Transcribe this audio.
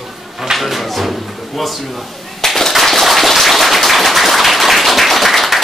감사의 말씀드립니다. 고맙습니다.